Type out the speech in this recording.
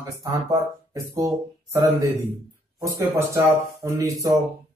स्थान पर इसको शरण दे दी। उसके पश्चात 1900।